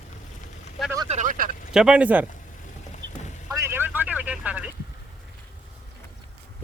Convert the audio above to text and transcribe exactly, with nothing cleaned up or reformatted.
Sir నమస్తే Ramesh sir. చెప్పండి sir. అది లెవెన్ ఫార్టీ పెట్టండి సార్ అది.